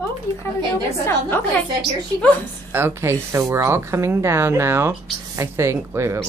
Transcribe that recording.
Oh, you have a little bit stuck. Okay, they're both on the playset. Here she comes. Okay, so we're all coming down now, I think. Wait a minute.